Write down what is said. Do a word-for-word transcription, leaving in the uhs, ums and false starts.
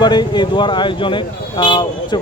এই দোয়ার আয়োজনে।